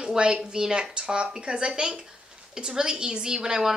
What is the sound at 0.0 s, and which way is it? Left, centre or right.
A woman's voice, centre.